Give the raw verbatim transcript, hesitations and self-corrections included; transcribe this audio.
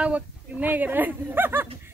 Agua negra.